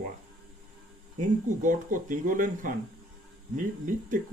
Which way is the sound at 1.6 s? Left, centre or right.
Right.